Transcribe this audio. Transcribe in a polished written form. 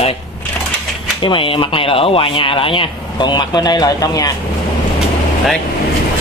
Đây, cái này mặt này là ở ngoài nhà lại nha, còn mặt bên đây là trong nhà. Đây.